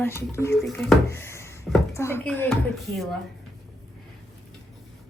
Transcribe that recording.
Наші кіхтики. Так. Таке я й хотіла.